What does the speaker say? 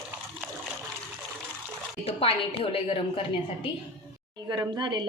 इथं पाणी ठेवलंय गरम करण्यासाठी. गरम झालेलं.